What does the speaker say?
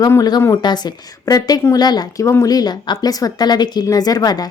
मुलगा मोठा असेल, प्रत्येक मुलाला किंवा मुलीला आपल्या स्वतःला देखील नजरबाधा.